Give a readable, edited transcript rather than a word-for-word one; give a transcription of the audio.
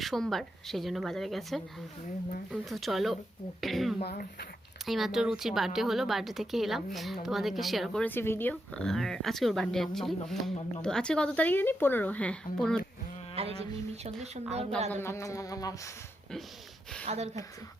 সোমবার, সেই জন্য বাজারে গেছে। তো চলো, এইমাত্র রুচির বার্থডে হলো, বার্থডে থেকে এলাম, তোমাদেরকে শেয়ার করেছি ভিডিও। আর আজকে ওর বার্থডে অ্যাকচুয়ালি। তো আজকে কত তারিখ জানি? 15, হ্যাঁ 15। আর এই যে মিমির সঙ্গে সুন্দর করে আদর খাচ্ছে, আদর খাচ্ছে।